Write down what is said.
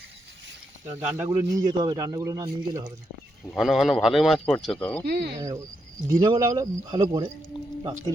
ডান্ডাগুলো নিয়ে যেতে হবে, ডান্ডাগুলো না নিয়ে গেলে হবে না। ঘন ঘন ভালোই মাছ পড়ছে তো। হ্যাঁ, দিনের বেলা হলে ভালো পড়ে, রাত্রি।